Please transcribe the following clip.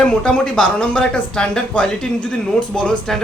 মোটামুটি 12 নম্বর একটা স্ট্যান্ডার্ড কোয়ালিটির যদি নোটস বলো, স্ট্যান্ডার্ড।